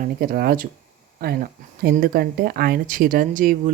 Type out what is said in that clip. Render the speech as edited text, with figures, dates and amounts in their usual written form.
రాజు ఆయన. ఎందుకంటే ఆయన చిరంజీవులు.